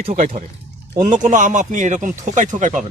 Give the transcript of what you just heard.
থোকায় ধরে। অন্য কোনো আম আপনি এরকম থোকায় থোকায় পাবেন।